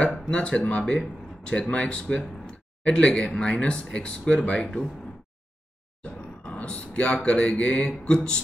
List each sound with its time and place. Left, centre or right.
0.3 s speech: left
6.5 s speech: left